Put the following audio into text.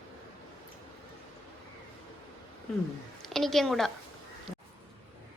എനിക്കും കൂടെ.